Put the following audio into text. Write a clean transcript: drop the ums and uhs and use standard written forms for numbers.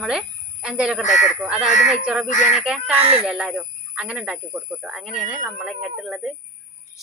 നമ്മൾ എന്തെങ്കിലുമൊക്കെ ഉണ്ടാക്കി കൊടുക്കും. അതായത് നെയ്ച്ചോറോ ബിരിയാണിയൊക്കെ കാണില്ലേ എല്ലാവരും, അങ്ങനെ ഉണ്ടാക്കി കൊടുക്കും കേട്ടോ. അങ്ങനെയാണ് നമ്മളിങ്ങോട്ടുള്ളത്.